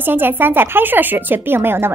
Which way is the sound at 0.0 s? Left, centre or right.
Right.